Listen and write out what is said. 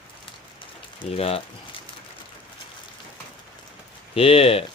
นี่ก็เท